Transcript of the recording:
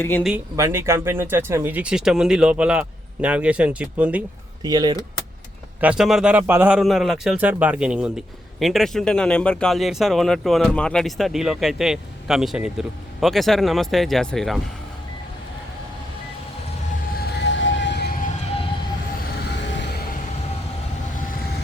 తిరిగింది. బండి కంపెనీ నుంచి వచ్చిన మ్యూజిక్ సిస్టమ్ ఉంది. లోపల నావిగేషన్ చిప్ ఉంది, తీయలేరు. కస్టమర్ ధర 16.5 లక్షలు సార్, బార్గెనింగ్ ఉంది. ఇంట్రెస్ట్ ఉంటే నా నెంబర్ కాల్ చేయరు sir, owner to owner మాట్లాడిస్తా. డీలోకి అయితే కమిషన్ ఇద్దరు. ఓకే సార్, నమస్తే, జై శ్రీరామ్.